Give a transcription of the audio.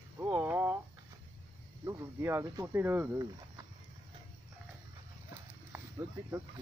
Lub tus tiag tuaj tej lawm.